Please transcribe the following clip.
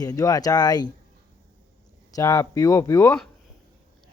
જો આ ચા આવી, ચા પીવો પીવો.